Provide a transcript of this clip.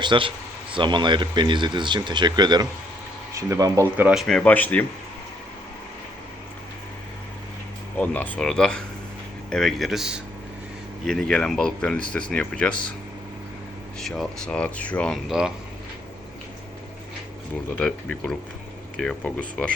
Arkadaşlar, zaman ayırıp beni izlediğiniz için teşekkür ederim. Şimdi ben balıkları açmaya başlayayım. Ondan sonra da eve gideriz. Yeni gelen balıkların listesini yapacağız. Saat şu anda, burada da bir grup Geophagus var.